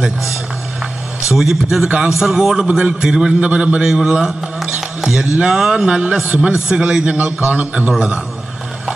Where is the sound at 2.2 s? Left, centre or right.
Centre.